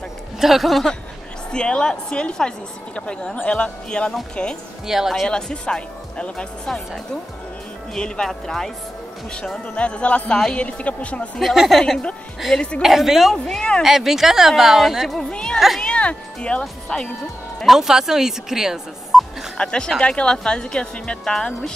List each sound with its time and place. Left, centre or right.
0.4 s speech: centre
1.5 s speech: centre
4.8 s speech: centre
5.3 s speech: centre
7.9 s speech: centre
9.8 s speech: centre
11.3 s speech: centre
13.6 s speech: centre
13.8 s speech: centre
17.6 s speech: centre
19.5 s speech: centre